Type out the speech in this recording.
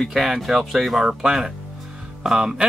We can to help save our planet.